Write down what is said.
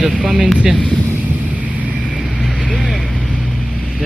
В Кам'янці.